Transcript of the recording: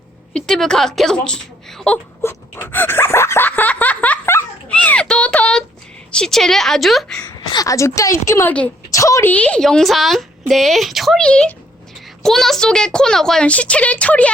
유튜브 가 계속 또 더 시체를 아주 아주 깔끔하게 처리 영상. 네, 처리. 코너 속의 코너, 과연 시체를 처리할.